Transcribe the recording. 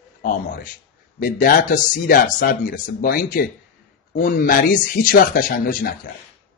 آمارش به 10 تا 30% می‌رسه، با اینکه اون مریض هیچ وقت تشنج نکرد.